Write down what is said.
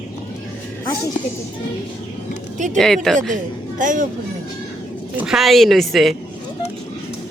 এই তো। ফাইন হইছে।